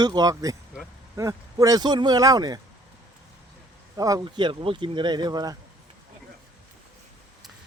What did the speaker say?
กออกดิ ผู้ใดซุ่นมือเล่าเนี่ย แล้วว่ากูเครียดกูบ่กินก็ได้เด้อพะนะ